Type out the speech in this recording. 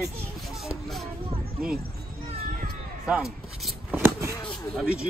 2、3。